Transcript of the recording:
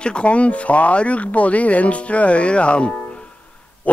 Kong Faruk både i venstre og høyre hand.